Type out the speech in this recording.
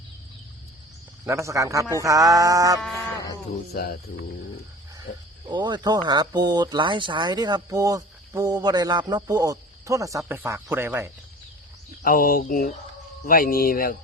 นมัสการครับปู่ครับ สาธุ สาธุ โอ้ย โทรหาปู่หลายสายเด้ครับปู่ ปู่บ่ได้รับเนาะ ปู่เอาโทรศัพท์ไปฝากผู้ใดไว้ เอาไว้นี่แหละ